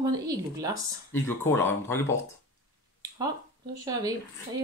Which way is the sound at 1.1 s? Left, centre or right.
Centre.